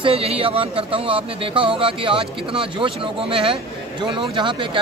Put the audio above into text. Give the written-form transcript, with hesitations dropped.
से यही आह्वान करता हूँ, आपने देखा होगा कि आज कितना जोश लोगों में है। जो लोग जहाँ पे।